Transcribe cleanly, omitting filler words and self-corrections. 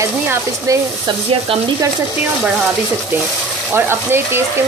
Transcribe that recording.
नहीं, आप इसमें सब्जियां कम भी कर सकते हैं और बढ़ा भी सकते हैं और अपने टेस्ट के।